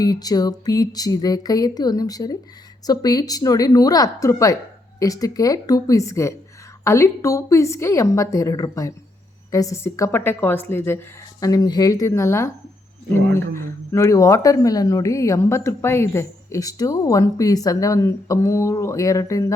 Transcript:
Peach ಇದೆ. ಕೈ ಎತ್ತಿ ಒಂದು ನಿಮಿಷ ರೀ. ಸೊ ಪೀಚ್ ನೋಡಿ, 110 ರೂಪಾಯಿ. ಎಷ್ಟಕ್ಕೆ? ಟೂ ಪೀಸ್ಗೆ. ಅಲ್ಲಿ ಟೂ ಪೀಸ್ಗೆ 82 ರೂಪಾಯಿ. ಗೈಸ್, ಸಿಕ್ಕಾಪಟ್ಟೆ ಕಾಸ್ಟ್ಲಿ ಇದೆ. ನಾನು ನಿಮ್ಗೆ ಹೇಳ್ತಿದ್ನಲ್ಲ ನಿಮ್ಗೆ. ನೋಡಿ, ವಾಟರ್ ಮೆಲನ್ ನೋಡಿ, 80 ರೂಪಾಯಿ ಇದೆ. ಎಷ್ಟು? ಒನ್ ಪೀಸ್ ಅಂದರೆ ಒಂದು ಮೂರು, ಎರಡರಿಂದ.